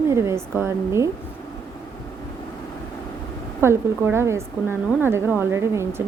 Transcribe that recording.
మీరు వేసుకోండి. పలుకులు కూడా వేసుకున్నాను. నా దగ్గర ఆల్రెడీ వేయించిన.